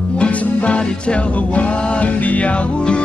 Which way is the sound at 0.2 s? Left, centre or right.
Left.